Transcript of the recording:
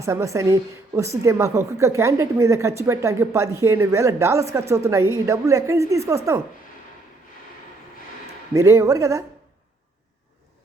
సమస్య అని వస్తుంటే మాకు ఒక్కొక్క క్యాండిడేట్ మీద ఖర్చు పెట్టడానికి $15,000 ఖర్చు అవుతున్నాయి. ఈ డబ్బులు ఎక్కడి నుంచి తీసుకొస్తాం? మీరేం ఇవ్వరు కదా.